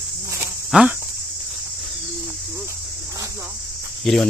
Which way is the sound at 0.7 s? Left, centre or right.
Centre.